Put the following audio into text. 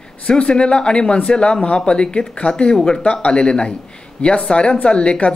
शिवसेनेला आणि मनसेला महापालिकेत खातेही उघडता आलेले नाही. या साऱ्यांचा लेखा.